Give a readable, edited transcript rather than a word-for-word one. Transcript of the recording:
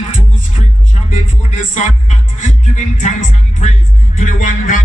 Two scripture before the sun at giving thanks and praise to the one God.